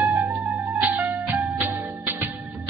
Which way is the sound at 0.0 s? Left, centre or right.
Right.